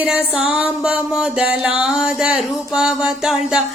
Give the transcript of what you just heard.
ಸಾಂಬ ಮೊದಲಾದ ರೂಪವ ತಾಳ್ದ.